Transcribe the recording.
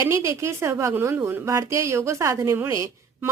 यांनी देखील सहभाग नोंदवून भारतीय योग साधनेमुळे.